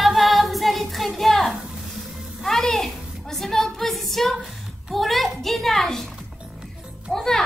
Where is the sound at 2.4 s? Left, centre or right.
Centre.